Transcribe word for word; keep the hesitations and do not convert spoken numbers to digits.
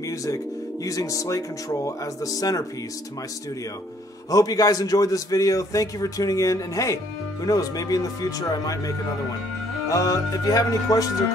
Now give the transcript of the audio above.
Music using Slate Control as the centerpiece to my studio. I hope you guys enjoyed this video. Thank you for tuning in, and hey, who knows, maybe in the future I might make another one. Uh, if you have any questions or